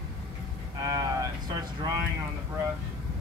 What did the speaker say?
It starts drying on the brush.